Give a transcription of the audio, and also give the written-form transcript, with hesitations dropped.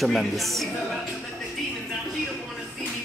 Tremendous.